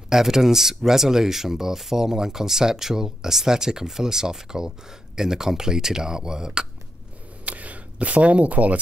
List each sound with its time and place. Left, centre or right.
0.1 s speech: centre
7.4 s camera: right